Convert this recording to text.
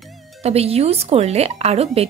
তবে ইউজ করলে আরও।